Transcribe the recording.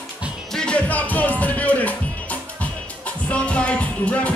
DJ Top Goes to the building. Sunlight.